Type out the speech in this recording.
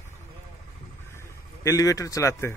Elevator चलाते हैं।